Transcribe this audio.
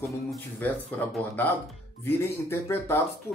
Quando o multiverso for abordado, virem interpretados por